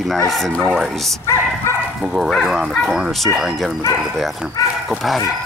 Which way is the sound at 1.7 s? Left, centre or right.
Left.